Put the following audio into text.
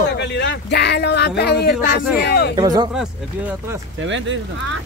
Calidad. Ya lo va a pedir también. ¿Qué pasó? El vidrio de atrás. Se vende, dice.